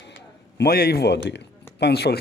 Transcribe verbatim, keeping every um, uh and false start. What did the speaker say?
Mojej wody. Państwo.